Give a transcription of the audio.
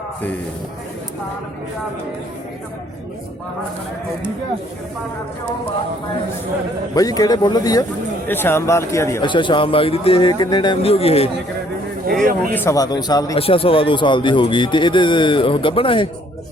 تے بائی، ایہہ کیہڑے بل دی آ؟ ایہہ شام بالکیا دی آ۔ اچھا، شام باغ دی۔ تے ایہہ کنے ٹائم دی ہو گئی ایہہ؟ ایہہ ہو گئی 2.25 سال دی۔ اچھا، 2.25 سال دی ہو گئی۔ تے ایہدے اوہ گبھن آ ایہہ؟